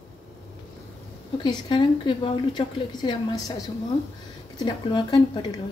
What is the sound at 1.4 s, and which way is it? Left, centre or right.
A woman's voice, centre.